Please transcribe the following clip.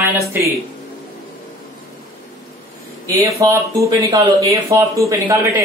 -3। F of 2 पे निकालो, F of 2 पे निकाल बेटे।